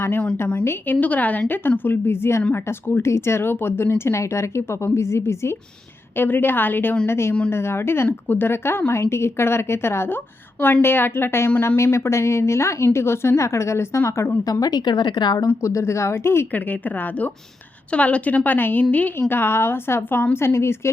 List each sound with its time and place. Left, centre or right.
0.6 s a woman's voice: left
14.4 s a woman's voice: left
15.4 s a woman's voice: left
16.5 s a woman's voice: left